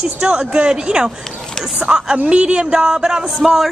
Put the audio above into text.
She's still a good, you know, a medium doll, but on the smaller